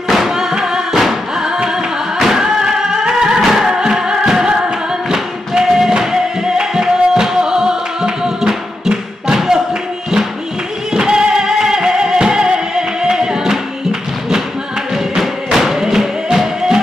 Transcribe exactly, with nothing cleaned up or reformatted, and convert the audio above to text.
Pluma ni pelo, pa' yo escribirle a mi, mi madre.